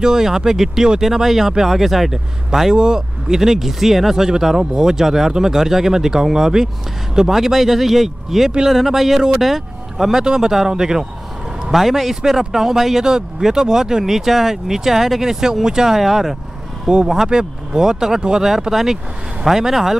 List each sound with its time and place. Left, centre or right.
0.0 s speech: centre
2.7 s speech: right; by 10.2 s centre
10.2 s speech: right
11.6 s speech: centre